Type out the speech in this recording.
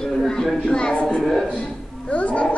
Attention all cadets. Those look